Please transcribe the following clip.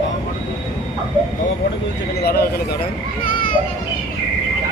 বাবা ফটো তুলছে, এখানে দাঁড়াও, এখানে দাঁড়াও।